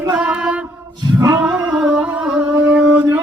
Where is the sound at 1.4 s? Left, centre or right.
Centre.